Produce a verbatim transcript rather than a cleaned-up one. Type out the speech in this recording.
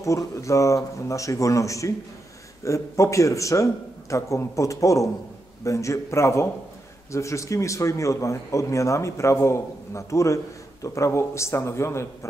Dla naszej wolności. Po pierwsze, taką podporą będzie prawo ze wszystkimi swoimi odmianami, prawo natury, to prawo stanowione,